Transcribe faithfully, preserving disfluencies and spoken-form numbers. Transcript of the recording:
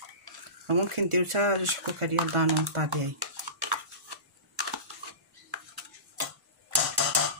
وممكن ديروا حتى جوج حكوكه ديال دانون طبيعي.